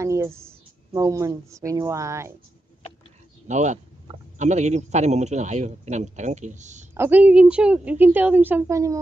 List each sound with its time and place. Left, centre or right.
0.0 s speech: centre
3.4 s a man's voice: right
6.9 s a woman's voice: centre